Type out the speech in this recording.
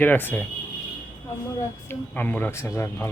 কে রাখছে? আম্মু রাখছে। আম্মু রাখছে, যাক ভালো।